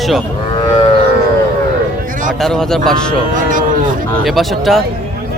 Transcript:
18,500। এ পাশেরটা?